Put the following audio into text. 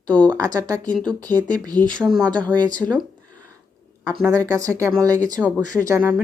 তো আচারটা কিন্তু খেতে ভীষণ মজা হয়েছিল। আপনাদের কাছে কেমন লেগেছে অবশ্যই জানাবেন।